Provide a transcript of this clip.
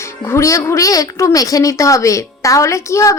ঘুরিয়ে ঘুরিয়ে একটু মেখে নিতে হবে। তাহলে কি হবে?